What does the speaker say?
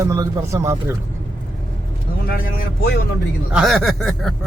എന്നുള്ളൊരു പ്രശ്നം മാത്രമേ ഉള്ളൂ. അതുകൊണ്ടാണ് ഞങ്ങൾ ഇങ്ങനെ പോയി വന്നോണ്ടിരിക്കുന്നത്. അതെ.